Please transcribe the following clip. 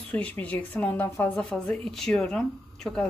Su içmeyeceksin. Ondan fazla fazla içiyorum. Çok az.